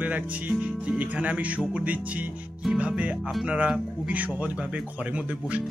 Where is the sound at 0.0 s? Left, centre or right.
Right.